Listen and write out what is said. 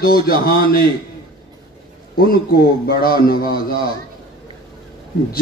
दो जहां ने उनको बड़ा नवाजा।